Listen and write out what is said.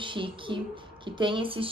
Chique, que tem esse